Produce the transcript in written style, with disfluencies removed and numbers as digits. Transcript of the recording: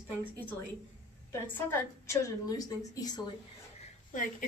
Things easily. But it's not that children lose things easily. Like,